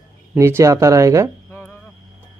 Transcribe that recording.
नीचे आता रहेगा।